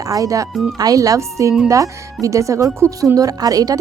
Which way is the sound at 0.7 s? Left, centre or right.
Right.